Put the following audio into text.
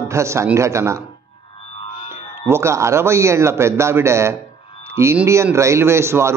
సంఘటన. ఒక 60 ఏళ్ల పెద్దావిడ ఇండియన్ రైల్వేస్ వారు.